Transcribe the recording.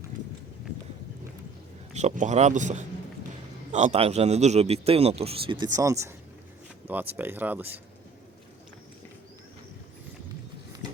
Що по градусах? Ну так, вже не дуже об'єктивно, то що світить сонце. 25 градусів.